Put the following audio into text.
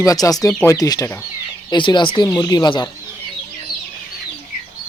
বাচ্চা আজকে 35 টাকা। এই ছিল আজকে মুরগির বাজার।